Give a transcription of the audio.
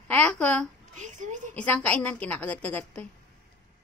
Ay ako. Isang kainan, kinakagat-kagat pa eh.